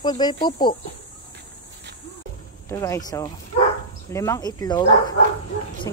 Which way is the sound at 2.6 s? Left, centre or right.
Centre.